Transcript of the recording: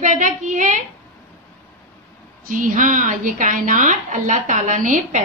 पैदा की है? जी हाँ, ये कायनात अल्लाह ताला ने।